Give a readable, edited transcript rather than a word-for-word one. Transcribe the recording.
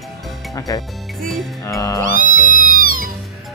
Okay.